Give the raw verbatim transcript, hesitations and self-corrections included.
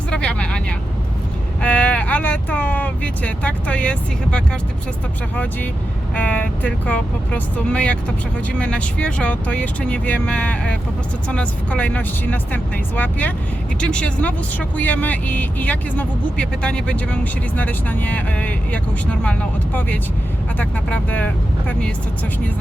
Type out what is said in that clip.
Pozdrawiamy, Ania. E, ale to wiecie, tak to jest i chyba każdy przez to przechodzi, e, tylko po prostu my, jak to przechodzimy na świeżo, to jeszcze nie wiemy e, po prostu, co nas w kolejności następnej złapie i czym się znowu zszokujemy i, i jakie znowu głupie pytanie będziemy musieli znaleźć na nie e, jakąś normalną odpowiedź, a tak naprawdę pewnie jest to coś.